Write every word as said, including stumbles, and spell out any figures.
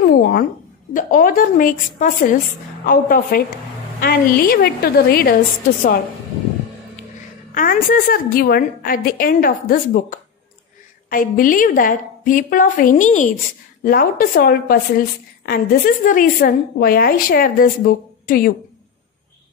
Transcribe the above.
Move on, the author makes puzzles out of it and leave it to the readers to solve. Answers are given at the end of this book. I believe that people of any age love to solve puzzles, and this is the reason why I share this book to you.